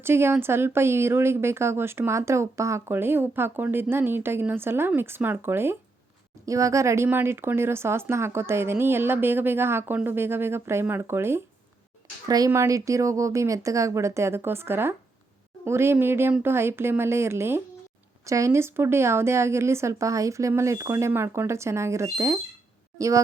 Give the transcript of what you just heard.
ರುಚಿಗೆ ಒಂದು ಸ್ವಲ್ಪ ಈ ಈರುಳ್ಳಿಗೆ ಬೇಕಾಗುವಷ್ಟು ಮಾತ್ರ ಉಪ್ಪು ಹಾಕ್ಕೊಳ್ಳಿ. ಉಪ್ಪು ಹಾಕ್ಕೊಂಡಿದ್ದನ್ನ ನೀಟಾಗಿ ಇನ್ನೊಂದು ಸಲ ಮಿಕ್ಸ್ ಮಾಡ್ಕೊಳ್ಳಿ. ಇವಾಗ ರೆಡಿ ಮಾಡಿ ಇಟ್ಕೊಂಡಿರೋ ಸಾಸ್ನ ಹಾಕೋತಾ ಇದ್ದೀನಿ. ಎಲ್ಲ ಬೇಗ ಬೇಗ ಹಾಕ್ಕೊಂಡು ಬೇಗ ಬೇಗ ಫ್ರೈ ಮಾಡ್ಕೊಳ್ಳಿ. ಫ್ರೈ ಮಾಡಿ ಇಟ್ಟಿರೋ ಗೋಬಿ ಮೆತ್ತಗಾಗ್ಬಿಡುತ್ತೆ, ಅದಕ್ಕೋಸ್ಕರ ಉರಿ medium to high ಫ್ಲೇಮಲ್ಲೇ ಇರಲಿ. ಚೈನೀಸ್ ಫುಡ್ ಯಾವುದೇ ಆಗಿರಲಿ ಸ್ವಲ್ಪ ಹೈ ಫ್ಲೇಮಲ್ಲಿ ಇಟ್ಕೊಂಡೇ ಮಾಡಿಕೊಂಡ್ರೆ ಚೆನ್ನಾಗಿರುತ್ತೆ. ಇವಾಗ.